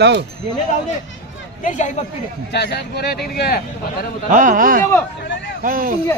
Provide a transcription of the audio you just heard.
दिले जाऊ दे. ते शाही बघते. हा हा. घे.